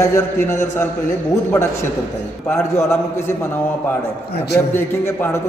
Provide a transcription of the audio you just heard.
3000 साल पहले बहुत बड़ा क्षेत्र था ये पहाड़, ज्वालामुखी से बना हुआ पहाड़ है। अभी आप देखेंगे पहाड़ को।